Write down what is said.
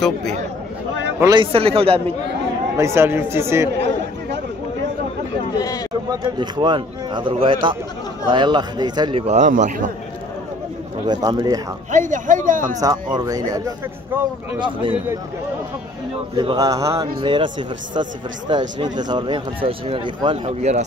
توبي والله يسر لك ولد عمي، الله يسهل لك التيسير. الاخوان هاد الرقيطه راه يلا خديتها، اللي بغاها مرحبا. رقيطه مليحة 45,000 واش خدينا. اللي بغاها النميره 06 06 20 43 25. الاخوان حوليه.